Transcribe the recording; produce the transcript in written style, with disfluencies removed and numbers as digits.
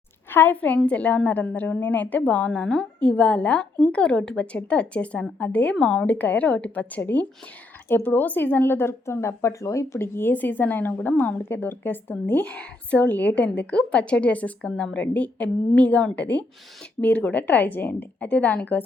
Hi friends, ఎలా ఉన్నారు అందరూ? నేనైతే బాగున్నాను. ఇవాళ ఇంకో రోటి పచ్చడితో వచ్చేసాను. అదే మామిడికాయ రోటి పచ్చడి. ఎప్పుడో సీజన్లో దొరుకుతుంది అప్పట్లో, ఇప్పుడు ఏ సీజన్ అయినా కూడా మామిడికాయ దొరికేస్తుంది. సో లేట్ ఎందుకు, పచ్చడి చేసేసుకుందాం రండి. ఎమ్మీగా ఉంటుంది, మీరు కూడా ట్రై చేయండి. అయితే దానికోసం